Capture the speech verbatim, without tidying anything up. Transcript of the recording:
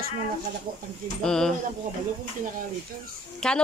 Mga kadako tangking. Mm. Wala ko kabalo kung pila ka liters. Kano?